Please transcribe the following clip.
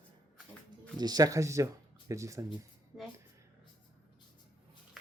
이제 시작하시죠, 여집사님. 네.